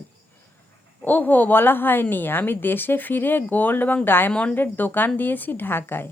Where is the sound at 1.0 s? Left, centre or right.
Left.